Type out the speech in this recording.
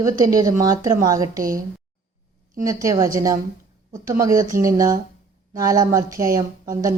ദൈവത്തിന്റേത് മാത്രമാകട്ടെ. ഇന്നത്തെ വചനം ഉത്തമഗീതത്തിൽ നിന്ന് 4-ാം അധ്യായം 12.